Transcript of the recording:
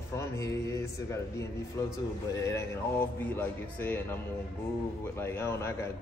From here, yeah, it still got a DMV flow to it, but it ain't an offbeat like you said, and I'm on groove with, like, I don't know, I got.